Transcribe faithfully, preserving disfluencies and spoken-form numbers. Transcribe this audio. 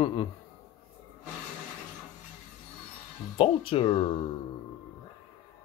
Mm-mm. Vulture.